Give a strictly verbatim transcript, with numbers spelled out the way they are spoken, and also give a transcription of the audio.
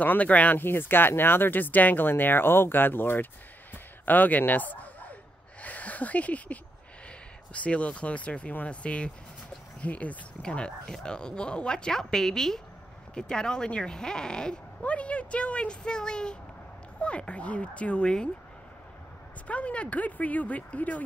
On the ground. He has got, now they're just dangling there. Oh, God, Lord. Oh, goodness. We'll see a little closer if you want to see. He is gonna, oh, whoa, watch out, baby. Get that all in your head. What are you doing, silly? What are you doing? It's probably not good for you, but you know,